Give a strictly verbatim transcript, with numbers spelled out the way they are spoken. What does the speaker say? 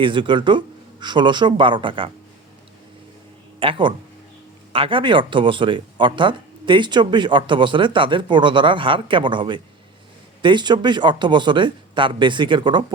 Is equal to ষোলোশো বারো টাকা। এখন আগামী অর্থ বছরে, অর্থাৎ তেইশ চব্বিশ অর্থ বছরে তাদের প্রণোদনার হার কেমন হবে? তেইশ চব্বিশ অর্থ বছরে তার বেসিকের কোনো।